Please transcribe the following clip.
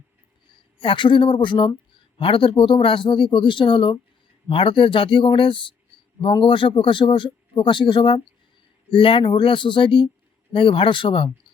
61 নম্বর প্রশ্ন, ভারতের প্রথম রাজনৈতিক প্রতিষ্ঠান হলো ভারতের জাতীয় কংগ্রেস, বঙ্গভাষা প্রকাশিকা সভা, land holder society নাকি ভারত সভা?